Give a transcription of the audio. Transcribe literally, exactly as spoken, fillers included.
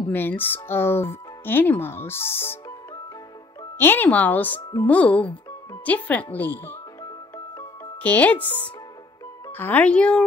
Movements of animals. Animals move differently. Kids, are you